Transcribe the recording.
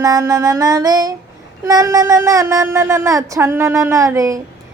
না না না না রে, না না না না না না না না ছান্না না না রে।